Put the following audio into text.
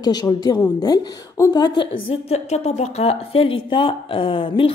كشغل des rondelles. ومن بعد زدت كطبقه ثالثة من.